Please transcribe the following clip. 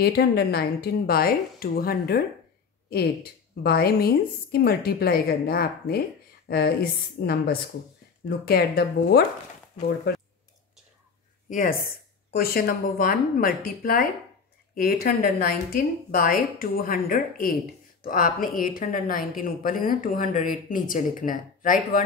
819 by 208. By means कि multiply करना है आपने इस नंबर्स को। Look at the board, board पर। Yes, question number 1, multiply 819 by 208। तो आपने 819 ऊपर लिखना है, 208 नीचे लिखना है। Write 1।